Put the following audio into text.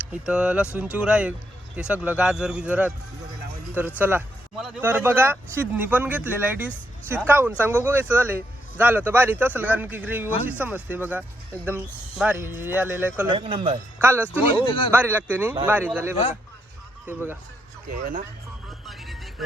इथं लसूण चिवरा आहे, ते सगळं गाजर बिजर आहेत. तर चला, तर बघा, शिदनी पण घेतलेला आहे डिश. शीत खाऊन सांगू बघू कसं झाले. झालं तर भारीच असेल, कारण की ग्रेव्ही अशी समजते. बघा, एकदम भारी आलेला आहे कलर. एक नंबर. खाल्लंच तुम्ही? भारी लागते नाही? भारी झाले. बघा, ते बघा. ते ना.